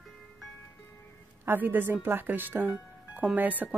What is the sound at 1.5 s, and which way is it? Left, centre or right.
Speech, right.